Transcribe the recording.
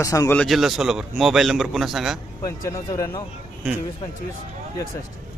सांगोला, जिल्हा Solapur. Mobile number पुन्हा सांगा. 9594242561.